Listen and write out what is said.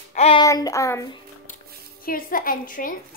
And here's the entrance.